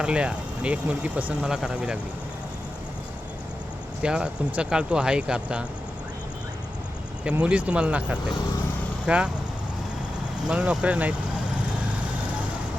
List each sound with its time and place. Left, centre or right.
0.0 s speech: centre
4.0 s speech: centre
7.4 s speech: centre
10.5 s speech: centre